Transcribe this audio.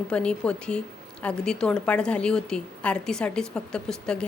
लहानपणी पोथी अगदी तोंडपाठ झाली होती. आरतीसाठीच फक्त पुस्तक.